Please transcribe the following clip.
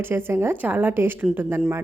చేసాం కదా, చాలా టేస్ట్ ఉంటుందన్నమాట.